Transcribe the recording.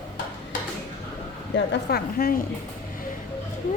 เดี๋ยวจะสั่งให้